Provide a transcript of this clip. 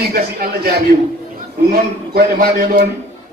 Gasi Allah jaabima. Ɗum noon koyɗe ma ɗe ɗo ne.